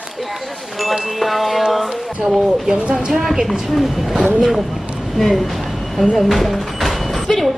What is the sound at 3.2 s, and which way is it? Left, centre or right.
Speech, centre.